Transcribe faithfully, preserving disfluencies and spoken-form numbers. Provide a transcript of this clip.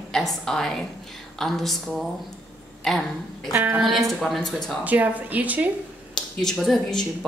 S I underscore M. I'm on Instagram and Twitter. Do you have YouTube? YouTube. I do have YouTube.